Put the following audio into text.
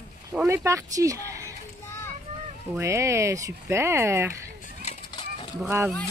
On est parti. Ouais, super. Bravo.